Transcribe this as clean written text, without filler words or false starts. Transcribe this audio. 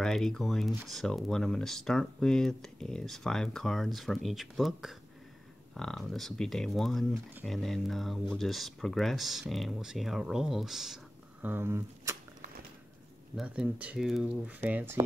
Variety going. So what I'm going to start with is 5 cards from each book. This will be day one, and then we'll just progress and we'll see how it rolls. Nothing too fancy.